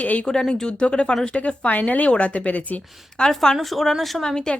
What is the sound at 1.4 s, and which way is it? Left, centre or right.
Speech, left.